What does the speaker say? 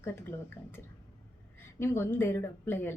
ಸಖತ್ ಗ್ಲೋ ಕಾಣ್ತೀರ. ನಿಮ್ಗೆ ಒಂದೆರಡು ಅಪ್ಲೈಯಲ್ಲಿ.